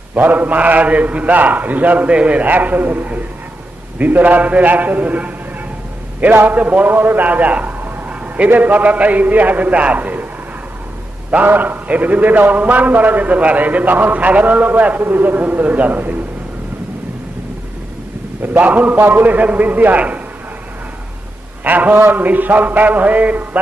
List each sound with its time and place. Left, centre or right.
0.1 s a man's voice: right
11.3 s a man's voice: right
18.4 s a man's voice: right
21.6 s a man's voice: right